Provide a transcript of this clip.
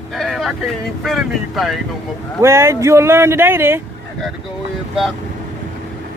Damn, I can't even fit in these things no more. Well, you'll learn today then. I got to go in backwards.